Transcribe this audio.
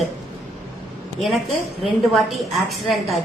எனக்கு 2 வாட்டி ஆக்சிடென்ட்.